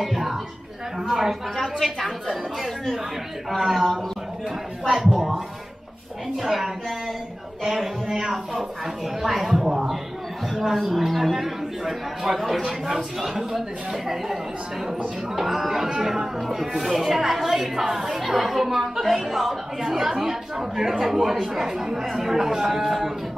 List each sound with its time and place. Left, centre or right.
0.0 s a sound: centre
0.9 s speech: centre
1.6 s a man's voice: centre
3.4 s speech: centre
9.2 s a man's voice: centre
12.8 s a man's voice: centre